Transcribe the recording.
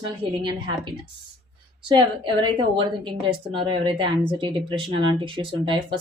Healing and happiness. So ఎవరైతే over thinking చేస్తున్నారో, ఎవరైతే యాంగ్జైటీ, డిప్రెషన్ అలాంటి ఇష్యూస్ ఉంటాయో, ఫస్ట్.